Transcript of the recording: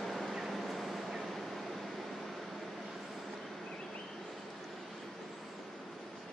(no speech)